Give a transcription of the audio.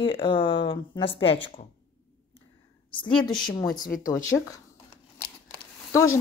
На спячку. Следующий мой цветочек тоже.